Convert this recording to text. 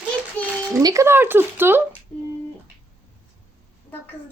Bitti. Ne kadar tuttu? 9.